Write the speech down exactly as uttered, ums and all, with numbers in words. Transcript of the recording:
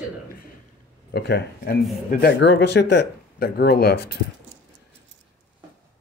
Okay, and did that girl go see what that, that girl left?